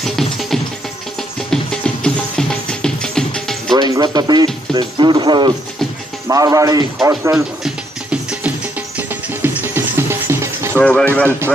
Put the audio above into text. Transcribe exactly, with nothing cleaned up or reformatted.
Going with the beat, these beautiful Marwari horses. So very well trained.